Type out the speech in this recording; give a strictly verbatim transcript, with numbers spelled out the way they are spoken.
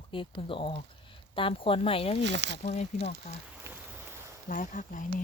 เล็กเพิ่นก็ออก ตามขอนไม้แล้วนี่แหละค่ะพ่อแม่พี่น้องค่ะ หลายคักหลายแน่